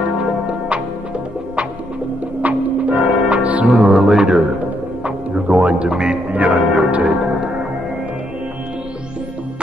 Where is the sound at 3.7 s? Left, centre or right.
Centre.